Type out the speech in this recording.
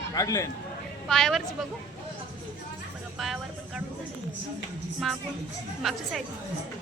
काढलंय ना. पायावरची बघू. बघा, पायावर पण काढून झाले. मागून, मागच्या साईड.